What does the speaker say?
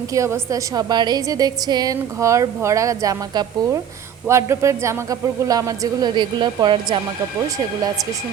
কি অবস্থা সবার? এই যে দেখছেন ঘর ভরা জামা কাপড়, ওয়ার্ড্রোপের জামা কাপড়গুলো আমার যেগুলো রেগুলার পরার জামা কাপড় সেগুলো আজকে।